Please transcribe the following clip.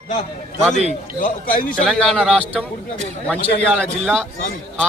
మాది తెలంగాణ రాష్ట్రం, మంచిర్యాల జిల్లా.